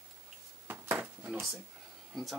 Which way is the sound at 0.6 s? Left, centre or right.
Right.